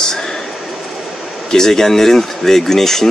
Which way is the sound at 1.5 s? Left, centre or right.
Centre.